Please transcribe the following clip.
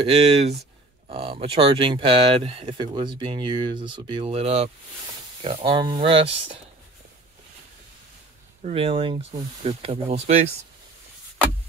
Is a charging pad. If it was being used, this would be lit up. Got armrest, revealing some good cubbyhole space.